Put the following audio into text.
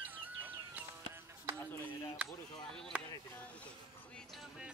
আসলে এটা বড় সব আগে বড় দেখাইছিল।